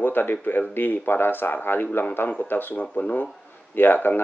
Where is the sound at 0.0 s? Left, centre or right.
Left.